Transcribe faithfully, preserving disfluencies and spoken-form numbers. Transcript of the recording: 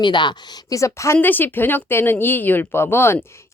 그래서 반드시 변혁되는 이 율법은.